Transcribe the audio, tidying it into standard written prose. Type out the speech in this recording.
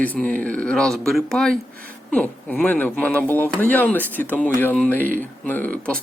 Різні Raspberry Pi. Ну, в мене була в наявності, тому я на неї.